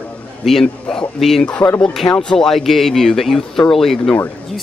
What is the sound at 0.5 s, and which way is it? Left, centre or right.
Speech, centre.